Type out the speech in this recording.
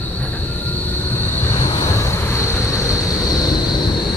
(no speech)